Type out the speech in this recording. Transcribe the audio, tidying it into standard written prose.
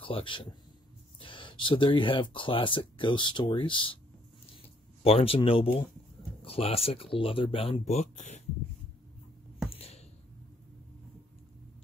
Collection. So there you have classic ghost stories. Barnes & Noble, classic leather-bound book.